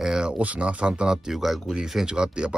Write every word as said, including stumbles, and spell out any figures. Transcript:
えー、オスナ、サンタナっていう外国人選手があって、やっぱ